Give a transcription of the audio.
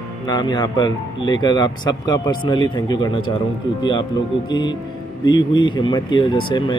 नाम यहाँ पर लेकर आप सबका personally thank you करना चाह रहा हूँ, क्योंकि आप लोगों की दी हुई हिम्मत की वजह से मैं।